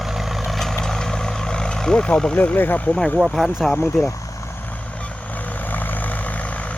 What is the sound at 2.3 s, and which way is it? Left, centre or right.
Speech, left.